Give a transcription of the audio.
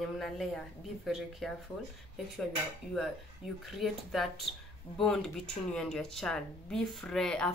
Mnalea, be very careful. Make sure you create that bond between you and your child. Be a